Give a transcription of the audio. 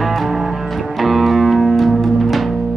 (no speech)